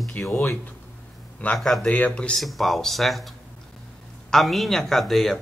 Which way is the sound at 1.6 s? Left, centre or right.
Centre.